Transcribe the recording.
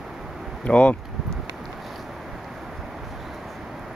Bra.